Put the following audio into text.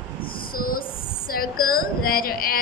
So circle letter.